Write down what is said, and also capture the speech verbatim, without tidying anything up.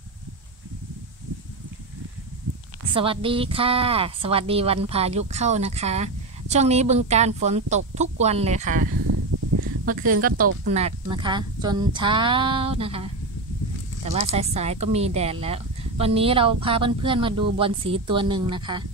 สวัสดีค่ะ สวัสดีวันพายุเข้านะคะ ช่วงนี้บึงกาฬฝนตกทุกวันเลยค่ะ เมื่อคืนก็ตกหนักนะคะ จนเช้านะคะ แต่ว่าสายๆก็มีแดดแล้ว วันนี้เราพาเพื่อนๆมาดูบอนสีตัวหนึ่งนะคะ